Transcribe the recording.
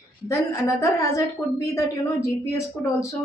Then another hazard could be that GPS could also